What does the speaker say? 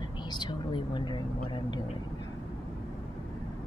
He's totally wondering what I'm doing.